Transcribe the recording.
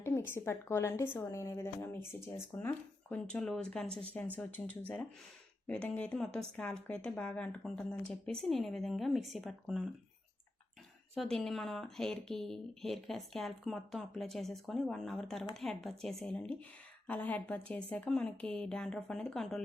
Mixie పట్టుకోవాలండి. So నేను ఈ విధంగా మిక్సీ చేసుకున్నా, కొంచెం లూజ్ కన్సిస్టెన్సీ వచ్చింది చూసారా. ఈ విధంగా అయితే మొత్తం స్కాల్ప్కి అయితే బాగా అంటుకుంటుందని చెప్పేసి నేను ఈ విధంగా మిక్సీ పట్టుకున్నాను. సో దీన్ని మనం హెయిర్కి స్కాల్ప్కి మొత్తం అప్లై చేసేసుకొని 1 అవర్ తర్వాత హెడ్ బాత్ చేసేయాలండి. అలా హెడ్ బాత్ చేసాక మనకి డాండ్రఫ్ అనేది కంట్రోల్.